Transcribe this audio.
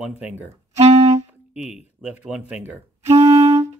One finger. E, lift one finger.